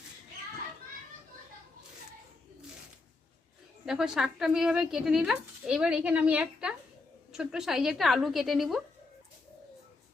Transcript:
দেখো শাকটা আমি এভাবে কেটে নিলাম। এবার এখানে আমি একটা ছোট্ট সাইজে একটা আলু কেটে নিব।